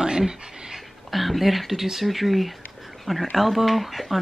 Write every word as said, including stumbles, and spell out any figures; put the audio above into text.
Um, they'd have to do surgery on her elbow, on